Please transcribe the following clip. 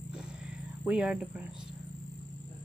We are depressed.